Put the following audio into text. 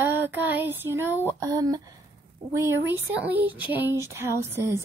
Guys, you know, we recently changed houses.